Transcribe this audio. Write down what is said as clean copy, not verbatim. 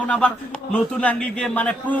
আবার নতুন আঙ্গিকে মানে।